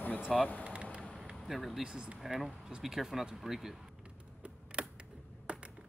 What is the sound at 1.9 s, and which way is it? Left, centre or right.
Speech, centre.